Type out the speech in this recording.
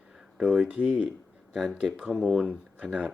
โดยที่การเก็บข้อมูลขนาด